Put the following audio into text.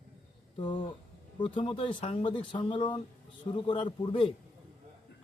তো প্রথমত এই সাংবাদিক সম্মেলন শুরু করার পূর্বে।